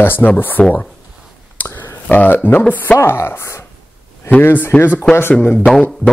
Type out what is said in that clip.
That's number 4. Number 5. Here's a question, and don't